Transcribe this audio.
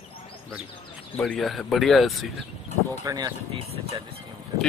बढ़िया। बढ़िया है, बढ़िया ऐसी है। गोकर्ण यहाँ से 30 से 40 किलोमीटर।